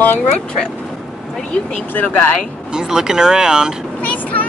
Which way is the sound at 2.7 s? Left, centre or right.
Centre.